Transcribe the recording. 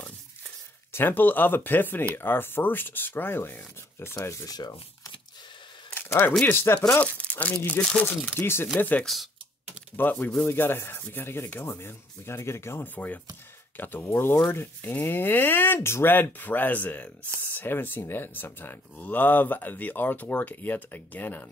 Temple of Epiphany, our first Scryland, besides the show. All right, we need to step it up. I mean, you did pull some decent mythics, but we really gotta get it going, man. We gotta get it going for you. Got the Warlord and Dread Presence. Haven't seen that in some time. Love the artwork yet again on